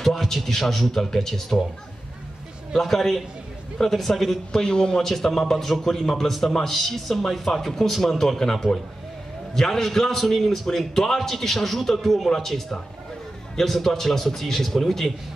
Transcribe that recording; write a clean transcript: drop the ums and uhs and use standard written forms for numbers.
Întoarce-te și ajută-l pe acest om. La care fratele s-a gândit, păi omul acesta m-a batjocorit, m-a blăstămat, și să mai fac eu, cum să mă întorc înapoi? Iarăși glasul în inimă spune, întoarce-te și ajută-l pe omul acesta. El se întoarce la soție și spune, uite,